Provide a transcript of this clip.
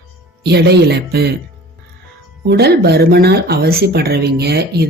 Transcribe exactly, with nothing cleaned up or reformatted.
எடை இழப்பு. உடல் பருமனால் அவசியப்படுறவங்க.